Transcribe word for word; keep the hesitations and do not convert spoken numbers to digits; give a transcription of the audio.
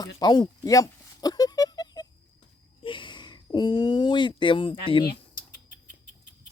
เอาเยี่ยม อุ้ยเต็มตีน